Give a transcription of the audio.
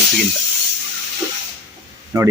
ಉಪ್ಪಿಗಿಂತ. ನೋಡಿ.